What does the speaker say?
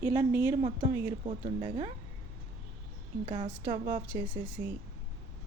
ఇలా నీరు మొత్తం ఎగిరిపోతుండగా ఇంకా స్టవ్ ఆఫ్ చేసేసి.